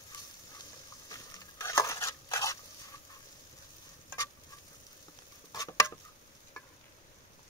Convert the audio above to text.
(no speech)